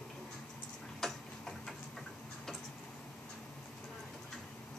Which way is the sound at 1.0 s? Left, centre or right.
Centre.